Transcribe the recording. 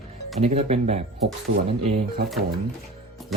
อันนี้ก็จะเป็นแบบ 6 ส่วนนั่นเองครับผม